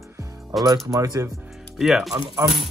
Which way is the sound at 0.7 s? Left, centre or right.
Right.